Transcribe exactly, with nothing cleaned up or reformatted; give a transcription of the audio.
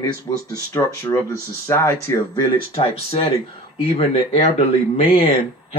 This was the structure of the society, a village type setting. Even the elderly men.